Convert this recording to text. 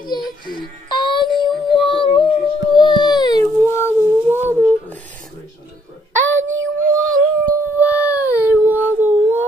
Any water away, water, water. Any water away, water, water.